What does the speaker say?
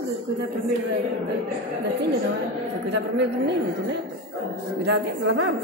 Cuidar primeiro da filha, não é? Cuidar primeiro do menino, do neto. Cuidar dele, lavar.